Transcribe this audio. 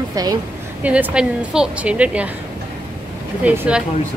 Thing. You end up spending a fortune, don't you? So